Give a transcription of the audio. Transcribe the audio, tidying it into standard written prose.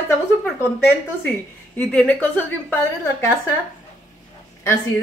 Estamos súper contentos y tiene cosas bien padres la casa. Así.